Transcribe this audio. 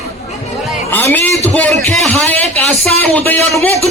अमित गोरखे हा एक असा उदयोन्मुख.